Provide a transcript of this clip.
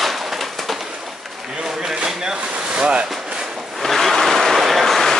You know what we're gonna need now? What? Well, they have some.